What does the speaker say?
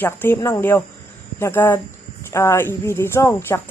ชักถีบหนังเดียว แล้วก็ EP ที่ 2 ชัก